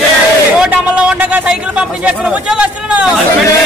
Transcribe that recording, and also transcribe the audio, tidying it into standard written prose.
Court అమల్లో ఉండగా cycle పంపిణీ చేస్తున్న ఉద్యోగస్తులను.